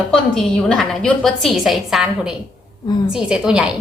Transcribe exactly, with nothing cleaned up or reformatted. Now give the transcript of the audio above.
คนที่อยู่ในหันน่ะหยุดเบิดสี่ใส่สารผู้นี้ อืม สี่ใส่ตัวใหญ่.